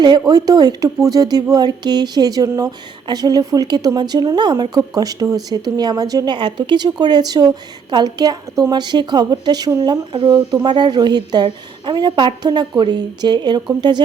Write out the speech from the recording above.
ওই তো একটু পুজো দিব আর কি, সেই জন্য। আসলে ফুলকি, তোমার জন্য না আমার খুব কষ্ট হচ্ছে, তুমি আমার জন্য এত কিছু করেছো। কালকে তোমার সেই খবরটা শুনলাম আর তোমার আর রোহিতদার, আমি না প্রার্থনা করি যে এরকমটা যেন।